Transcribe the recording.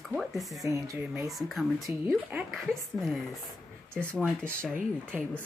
Court. This is Andrea Mason coming to you at Christmas. Just wanted to show you the tables.